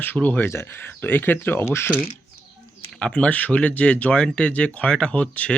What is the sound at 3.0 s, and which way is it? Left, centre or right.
Speech, left.